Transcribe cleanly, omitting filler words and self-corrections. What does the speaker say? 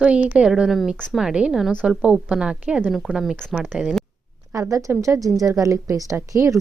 So ಈಗ ಎರಡನ್ನೂ mix ಮಾಡಿ ನಾನು ಸ್ವಲ್ಪ ಉಪ್ಪನ್ನು ಹಾಕಿ ಅದನ್ನು ಕೂಡ ಮಿಕ್ಸ್ ಮಾಡ್ತಾಯಿದ್ದೀನಿ. ಅರ್ಧ ಚಮಚ ginger garlic paste ಹಾಕಿ.